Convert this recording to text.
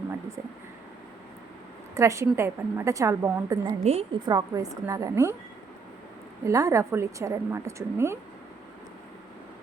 Design crushing type అనమాట. చాలా బాగుంటుందండి ఈ ఫ్రాక్ వేసుకున్నా కానీ. ఇలా రఫుల్ ఇచ్చారనమాట చున్నీ.